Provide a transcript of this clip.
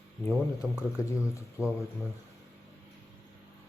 Неони там, крокодили тут плавають в мене.